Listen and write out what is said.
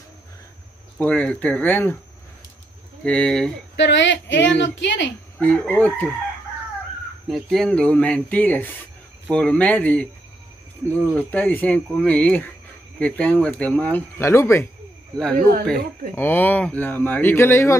Por el terreno. Que, pero ella no quiere. Y otro, metiendo mentiras por medio, lo está diciendo con mi hija que está en Guatemala. ¿La Lupe? La Lupe. Oh. La María. ¿Y qué le dijo?